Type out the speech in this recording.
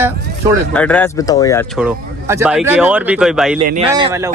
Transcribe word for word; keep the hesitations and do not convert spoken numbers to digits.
छोड़ो। एड्रेस बताओ यार, छोड़ो। भाई के अच्छा, address और भी कोई भाई लेने आने वाला।